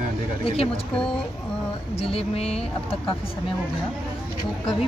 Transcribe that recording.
देखिए, मुझको ज़िले में अब तक काफ़ी समय हो गया, तो कभी।